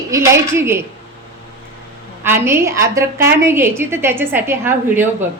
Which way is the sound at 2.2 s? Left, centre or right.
Centre.